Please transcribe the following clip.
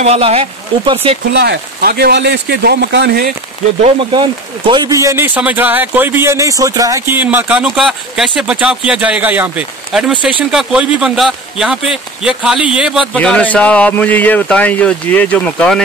वाला है, ऊपर से खुला है, आगे वाले इसके दो मकान हैं। ये दो मकान कोई भी ये नहीं समझ रहा है, कोई भी ये नहीं सोच रहा है कि इन मकानों का कैसे बचाव किया जाएगा। यहाँ पे एडमिनिस्ट्रेशन का कोई भी बंदा यहाँ पे ये खाली ये बात बता रहे हैं। साहब, आप मुझे ये बताएं, ये जो मकान।